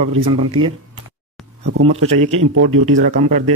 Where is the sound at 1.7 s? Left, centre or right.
Right.